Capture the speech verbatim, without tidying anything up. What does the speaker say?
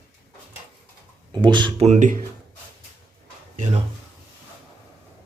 Ubos pundi. Yan o.